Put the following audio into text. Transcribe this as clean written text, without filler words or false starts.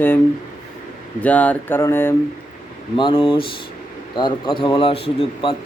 যার কারণে মানুষ তার কথা বলার সুযোগ পাচ্ছে।